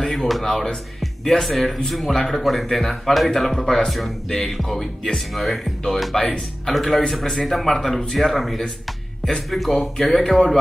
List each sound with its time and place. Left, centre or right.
0.0 s music: centre
1.2 s a man's voice: centre
3.6 s music: centre
5.3 s a man's voice: centre